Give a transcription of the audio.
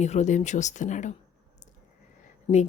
నీ హృదయం చూస్తున్నాడు. నీ.